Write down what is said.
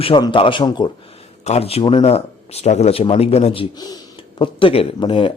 ভূষণ, তারাশঙ্কর, কার জীবনে না স্ট্রাগল আছে, মানিক ব্যানার্জি, প্রত্যেকের মানে।